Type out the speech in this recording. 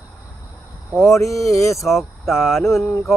어리석다는.